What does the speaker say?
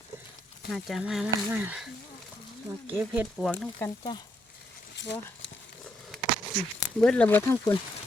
มาจ้ามามามา มาเก็บเห็ดปวกน้ำกันจ้า บ่ เบิดระเบิดทั้งฝุ่น